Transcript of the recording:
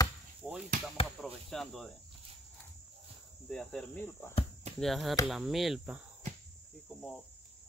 Hoy estamos aprovechando de hacer milpa. De hacer la milpa. Y como